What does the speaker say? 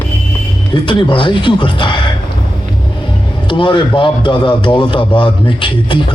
इतनी बड़ाई क्यों करता है? तुम्हारे बाप दादा दौलताबाद में खेती।